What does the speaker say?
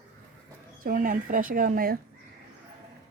చూడండి ఎంత ఫ్రెష్గా ఉన్నాయో.